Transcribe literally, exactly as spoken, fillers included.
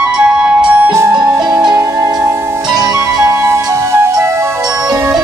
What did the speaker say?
(no speech)